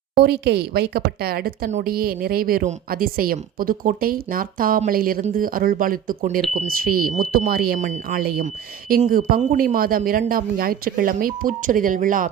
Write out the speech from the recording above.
கோரிக்கை வைக்கப்பட்ட அடுத்த நொடியே நிறைவேறும் அதிசயம். புதுக்கோட்டை நார்த்தாமலையிலிருந்து அருள்பாலித்துக் கொண்டிருக்கும் ஸ்ரீ முத்துமாரியம்மன் ஆலயம். இங்கு பங்குனி மாதம் 2ஆம் ஞாயிற்றுக்கிழமை பூச்சொரிதல் விழா.